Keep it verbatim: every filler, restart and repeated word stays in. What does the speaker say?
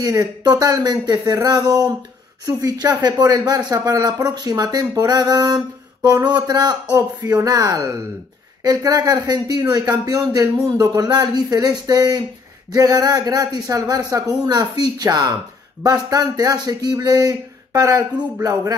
Tiene totalmente cerrado su fichaje por el Barça para la próxima temporada con otra opcional. El crack argentino y campeón del mundo con la albiceleste llegará gratis al Barça con una ficha bastante asequible para el club blaugrana.